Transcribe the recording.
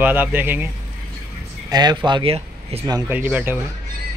बाद आप देखेंगे F आ गया, इसमें अंकल जी बैठे हुए हैं।